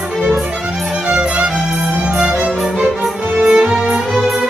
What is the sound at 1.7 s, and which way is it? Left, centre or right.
Music, centre.